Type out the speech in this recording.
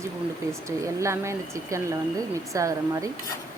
பூண்டு பேஸ்ட்டு எல்லாமே அந்த சிக்கனில் வந்து மிக்ஸ் ஆகிற மாதிரி.